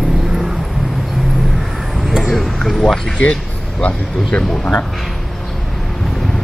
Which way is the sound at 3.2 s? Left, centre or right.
Left.